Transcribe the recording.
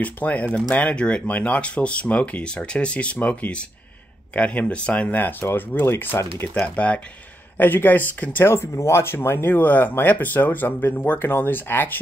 He was playing the manager at my Knoxville Smokies, our Tennessee Smokies. Got him to sign that, so I was really excited to get that back. As you guys can tell, if you've been watching my new my episodes, I've been working on this action.